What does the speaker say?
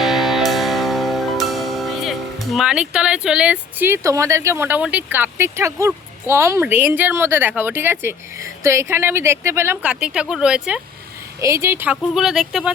এই যে মানিকতলায় চলে এসেছি, তোমাদেরকে মোটামুটি কার্তিক ঠাকুর কম রেঞ্জের মধ্যে দেখাবো, ঠিক আছে? তো এখানে আমি দেখতে পেলাম কার্তিক ঠাকুর রয়েছে। এই যে ঠাকুরগুলো দেখতে পাচ্ছ।